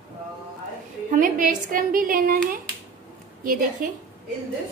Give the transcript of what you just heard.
हमें bread crumb भी लेना है, ये देखिए।